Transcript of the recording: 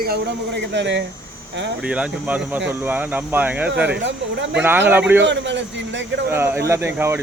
உடம்பு குறைக்கத்தானே. இப்படியெல்லாம் சும்மா சும்மா சொல்லுவாங்க, நம்பாங்க. சரி, இப்போ நாங்கள் அப்படியோ எல்லாத்தையும் கவனி.